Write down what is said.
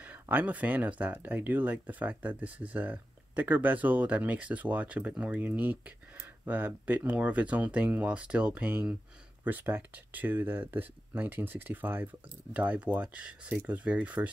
I'm a fan of that. I do like the fact that this is a thicker bezel that makes this watch a bit more unique, a bit more of its own thing while still paying respect to the 1965 dive watch, Seiko's very first.